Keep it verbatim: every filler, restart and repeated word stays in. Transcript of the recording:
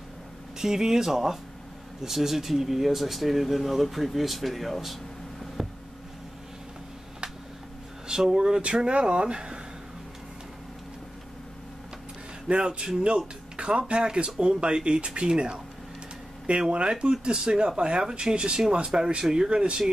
T V is off. This is a T V, as I stated in other previous videos. So we're gonna turn that on. Now, to note, Compaq is owned by H P now. And when I boot this thing up, I haven't changed the C MOS battery, so you're gonna see